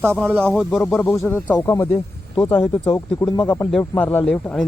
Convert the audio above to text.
आता आपण आलेलो आहोत बरोबर बघू शकता चौकामध्ये, तोच आहे तो चौक. तिकडून मग आपण लेफ्ट मारला, लेफ्ट आणि.